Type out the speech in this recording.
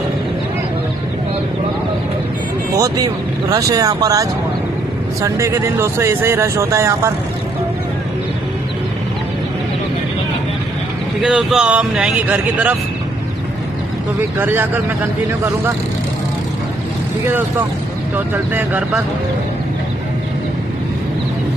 बहुत ही रश है यहाँ पर आज संडे के दिन दोस्तों, ऐसे ही रश होता है यहाँ पर। ठीक है दोस्तों, अब हम जाएंगे घर की तरफ, तो फिर घर जाकर मैं कंटिन्यू करूँगा। ठीक है दोस्तों, तो चलते हैं घर पर।